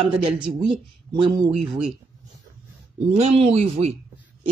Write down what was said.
M tande l di wi, mwen mouri vre. Mwen mouri vre.